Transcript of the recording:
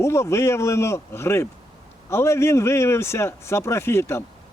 Було виявлено гриб, але він виявився сапрофітом.